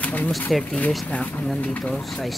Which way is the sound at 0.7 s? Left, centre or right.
Left.